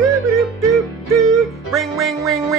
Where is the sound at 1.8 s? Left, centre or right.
Centre.